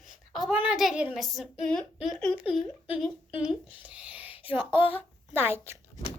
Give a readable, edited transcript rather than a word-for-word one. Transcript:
Abone delirmesin. Şimdi o like.